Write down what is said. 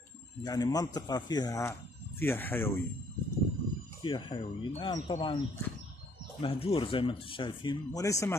يعني منطقة فيها حيوية، فيها حيوية. الآن طبعا مهجور زي ما أنتم شايفين، وليس.